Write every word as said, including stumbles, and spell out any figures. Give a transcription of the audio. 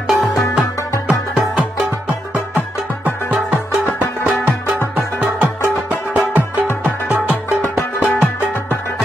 (no speech)